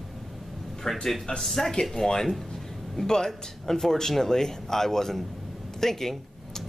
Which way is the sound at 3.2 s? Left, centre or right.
Centre.